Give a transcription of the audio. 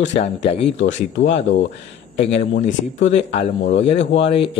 Santiaguito, situado en el municipio de Almoloya de Juárez,